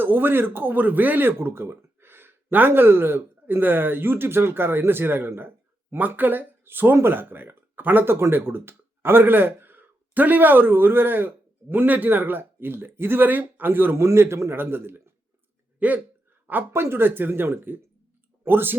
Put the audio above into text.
ஒவ்வொருவருக்கும் ஒவ்வொரு வேலையை கொடுக்க வேண்டும். நாங்கள் இந்த யூடியூப் சேனல்காரர் என்ன செய்கிறாங்கன்னா, மக்களை சோம்பலாக்குறார்கள். பணத்தை கொண்டே கொடுத்து அவர்களை தெளிவாக ஒருவரை முன்னேற்றினார்களா? இல்லை. இதுவரையும் அங்கே ஒரு முன்னேற்றமும் நடந்ததில்லை. ஏன் அப்பஞ்சுட தெரிஞ்சவனுக்கு ஒரு சின்ன